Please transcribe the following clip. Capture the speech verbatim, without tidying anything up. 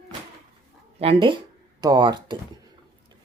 രണ്ട് തോർത്ത്.